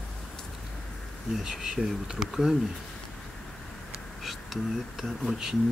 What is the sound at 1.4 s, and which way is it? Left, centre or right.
Speech, centre.